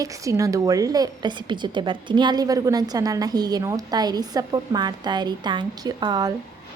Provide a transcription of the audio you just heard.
Next ಇನ್ನೊಂದು ಒಳ್ಳೆ recipe ಜೊತೆ ಬರ್ತೀನಿ. ಅಲ್ಲಿವರೆಗೂ ನನ್ನ ಚಾನಲ್ನ ಹೀಗೆ ನೋಡ್ತಾ ಇರಿ, ಸಪೋರ್ಟ್ ಮಾಡ್ತಾ ಇರಿ. Thank you all.